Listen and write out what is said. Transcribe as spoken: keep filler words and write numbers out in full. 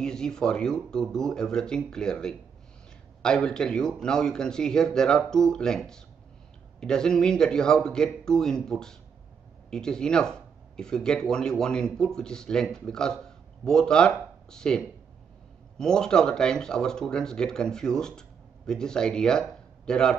Easy for you to do everything clearly. I will tell you. Now you can see here there are two lengths. It doesn't mean that you have to get two inputs. It is enough if you get only one input, which is length, because both are same. Most of the times our students get confused with this idea. There are